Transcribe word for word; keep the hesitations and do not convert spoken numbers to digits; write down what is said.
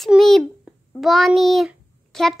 Me, Bonnie, kept.